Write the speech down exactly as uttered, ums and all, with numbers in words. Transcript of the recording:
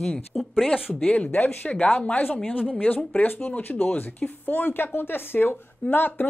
O preço dele deve chegar mais ou menos no mesmo preço do Note doze, que foi o que aconteceu na